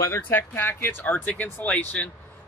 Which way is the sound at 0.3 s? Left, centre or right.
Left.